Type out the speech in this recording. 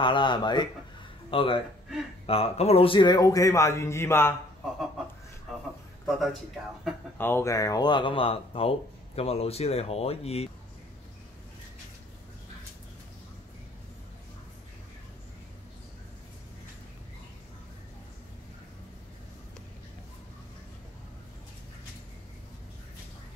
啦，係咪？OK，啊，咁啊老師你 OK 嘛？願意嘛？好，多多指教。 OK，好啊，咁啊好，咁啊老師你可以。